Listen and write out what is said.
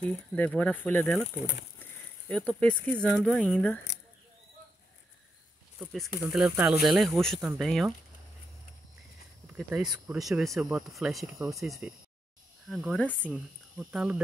Que devora a folha dela toda. Eu tô pesquisando ainda. Tô pesquisando. O talo dela é roxo também, ó. Porque tá escuro. Deixa eu ver se eu boto flash aqui pra vocês verem. Agora sim, o talo